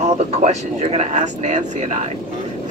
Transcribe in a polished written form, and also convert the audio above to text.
All the questions you're going to ask Nancy and I.